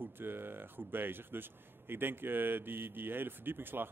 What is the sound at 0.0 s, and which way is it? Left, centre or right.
Speech, right.